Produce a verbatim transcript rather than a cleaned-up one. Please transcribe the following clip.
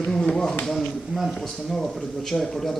Звернули увагу, даний документ, постанова передбачає порядок.